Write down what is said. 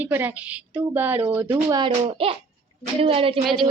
કરે તુબાડો ધુવાડો, એ ધુવાડો છે.